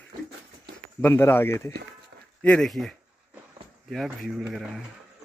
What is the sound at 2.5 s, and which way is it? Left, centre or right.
Speech, centre.